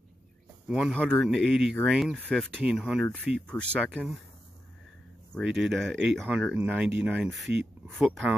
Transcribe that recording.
180 grain, 1500 feet per second, rated at 899 foot-pounds.